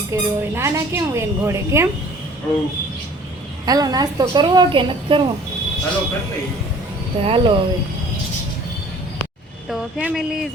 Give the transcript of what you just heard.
કર્યું હવે. નાના કેમ હોય એને ઘોડે કેમ? હાલો, નાસ્તો કરવો કે નથી કરવો? હાલો, કરી લઈએ. તો હાલો હવે. તો ફેમિલી.